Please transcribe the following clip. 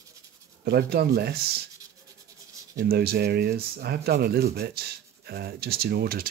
But I've done less in those areas. I have done a little bit, just in order to